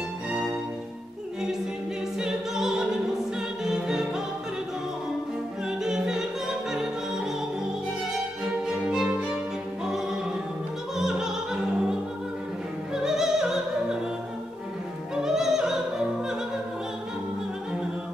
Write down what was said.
Nisi, nisi Dominus aedificat per domum, aedificat per domum. In